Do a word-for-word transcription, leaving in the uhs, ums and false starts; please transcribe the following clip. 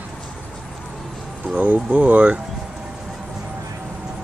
Oh boy.